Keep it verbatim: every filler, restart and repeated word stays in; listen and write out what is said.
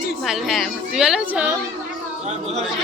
ভালো, হ্যাঁ, তুই ভালো আছো?